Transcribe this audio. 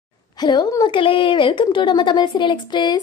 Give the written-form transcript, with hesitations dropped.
Hello மக்களே, welcome to நம்ம Tamil serial express.